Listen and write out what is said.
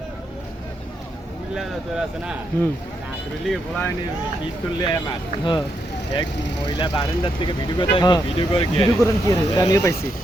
কুমিল্লা তোর আছে না? হুম। নাচুলি পোলা পিস তুললে আমার। হ্যাঁ। এক মহিলা বারান্দার থেকে ভিডিও করতে, ভিডিও করে কি? ভিডিও করেন কি রে, এটা আমিও পাইছি।